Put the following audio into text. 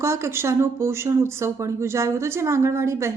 કક્ષાનો પોષણ ઉત્સવ પણ યોજાયો હતો, જેમાં આંગણવાડી બહેનો.